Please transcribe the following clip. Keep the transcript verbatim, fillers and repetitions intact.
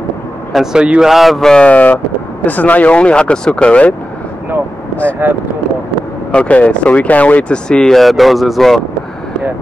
And so you have, uh, this is not your only Hakosuka, right? No, I have two more. Okay, so we can't wait to see uh, those as well. Yeah.